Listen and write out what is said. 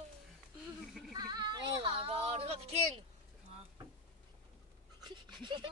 Oh my god, we got the king.